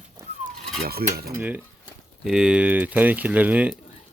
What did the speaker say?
Yakıyor adam. Şimdi tenekelerini.